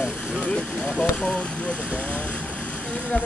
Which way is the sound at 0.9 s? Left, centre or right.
Left.